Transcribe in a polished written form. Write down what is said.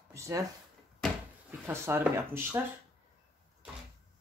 Güzel bir tasarım yapmışlar.